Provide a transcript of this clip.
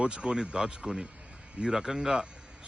దోచుకొని దాచుకొని ఈ రకంగా.